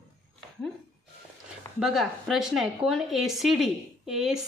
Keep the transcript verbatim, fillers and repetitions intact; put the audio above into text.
बघा, प्रश्न आहे, कोन ए C D A.